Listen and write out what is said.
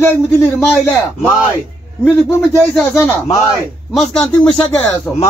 Madilir mayle. May. Midigba majaysaasana. May. Maskanting mashagayeeso.